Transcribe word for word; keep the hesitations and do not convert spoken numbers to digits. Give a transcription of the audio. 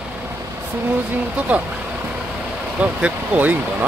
スムージングとかが結構いいんかな。